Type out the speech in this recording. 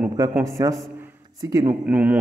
Nou pran konsyans, si ke nou.